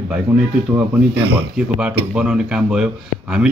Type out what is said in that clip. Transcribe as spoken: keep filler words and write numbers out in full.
भाइको नेतृत्वमा पनि त्यहाँ भत्किएको बाटोहरू बनाउने काम भयो। हामीले।